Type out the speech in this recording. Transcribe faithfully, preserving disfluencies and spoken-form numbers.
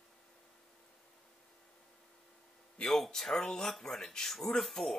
The old turtle luck running true to form.